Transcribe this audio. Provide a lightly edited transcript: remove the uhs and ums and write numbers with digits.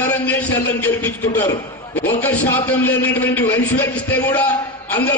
చేసి వాళ్ళని గెలిపించుకుంటారు. 1% లేనటువంటి వైశ్యులకు ఇస్తే కూడా అందరూ.